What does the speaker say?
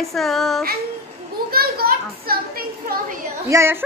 And Google got something from here. Yeah, sure.